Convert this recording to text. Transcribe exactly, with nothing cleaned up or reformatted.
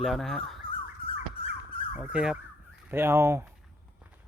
แล้วนะฮะ โอเคครับ ไปเอา